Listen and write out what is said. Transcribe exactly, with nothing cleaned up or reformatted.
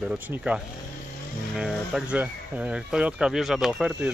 Rocznika. Także Toyotka wjeżdża do oferty.